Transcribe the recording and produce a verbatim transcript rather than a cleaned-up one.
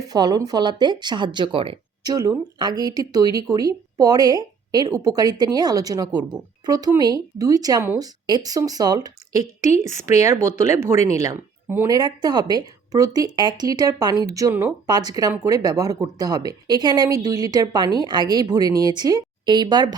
ফলন ফলাতে সাহায্য করে। চলুন আগে এটি তৈরি করি, পরে এর উপকারিতা নিয়ে আলোচনা করব। প্রথমেই দুই চামচ এপসম সল্ট একটি স্প্রেয়ার বোতলে ভরে নিলাম। মনে রাখতে হবে, প্রতি এক লিটার পানির জন্য পাঁচ গ্রাম করে ব্যবহার করতে হবে। এখানে আমি দুই লিটার পানি আগেই ভরে নিয়েছি। এইবার।